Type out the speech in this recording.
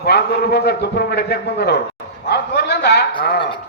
ಬಾಳ ದೂರ ಬಂದಾರ, ತುಪ್ಪರ ಮಾಡಿ ಎತ್ತಾಕ್ ಬಂದಾರ ಅವ್ರು. ಭಾಳ ದೂರ್ಲಿಂದ. ಹಾ.